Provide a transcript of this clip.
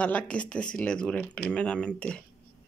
Ojalá que este sí le dure primeramente.